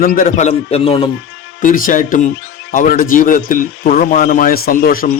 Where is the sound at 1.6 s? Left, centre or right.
Left.